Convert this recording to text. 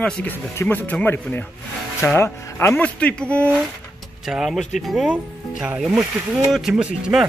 할 수 있겠습니다. 뒷모습 정말 이쁘네요. 자, 앞모습도 이쁘고, 자, 앞모습도 이쁘고, 자, 옆모습도 이쁘고, 뒷모습 있지만.